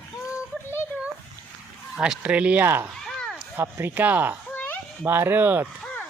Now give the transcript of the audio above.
हो, कुठले तो? Australia, Africa, Bharat.